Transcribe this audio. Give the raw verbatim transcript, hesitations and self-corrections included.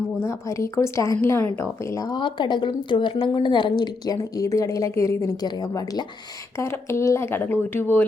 പോകുന്നത്. അപ്പോൾ അരീക്കോട് സ്റ്റാൻഡിലാണ് കേട്ടോ. അപ്പോൾ എല്ലാ കടകളും ത്രിവർണ്ണം കൊണ്ട് നിറഞ്ഞിരിക്കുകയാണ്. ഏത് കടയിലാണ് കയറിയത് എനിക്കറിയാൻ പാടില്ല, കാരണം എല്ലാ കടകളും ഒരുപോലെ.